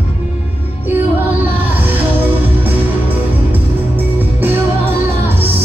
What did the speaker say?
You are my hope. You are my.